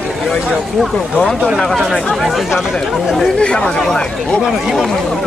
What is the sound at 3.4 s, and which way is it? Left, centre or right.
Speech, centre.